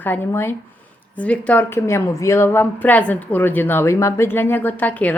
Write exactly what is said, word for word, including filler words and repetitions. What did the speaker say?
Kochani moi, z Wiktorkiem ja mówiła wam, prezent urodzinowy ma być dla niego taki.